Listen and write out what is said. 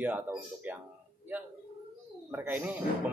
Atau untuk yang ya mereka ini.